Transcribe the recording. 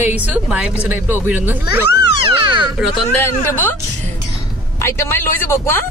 আহিছো, মায়ে পিছত আহি পেলাই অভিনন্দন ৰতন দাই আনি থব, আইতা মাই লৈ যাব কোৱা।